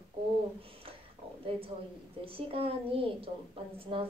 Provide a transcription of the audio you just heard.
같고, 네, 저희 이제 시간이 좀 많이 지나서.